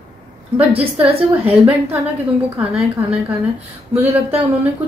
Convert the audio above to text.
But जिस तरह से वो हेलबेंट था ना कि तुमको खाना है खाना है खाना है, मुझे लगता है उन्होंने कुछ।